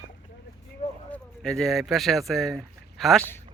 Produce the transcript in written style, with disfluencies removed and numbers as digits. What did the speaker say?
এই যে এই পাশে আছে হাঁস।